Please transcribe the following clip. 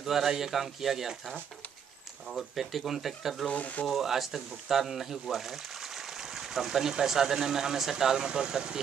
द्वारा ये काम किया गया था और पेटी कॉन्ट्रैक्टर लोगों को आज तक भुगतान नहीं हुआ है। कंपनी पैसा देने में हमेशा टाल मटोल करती।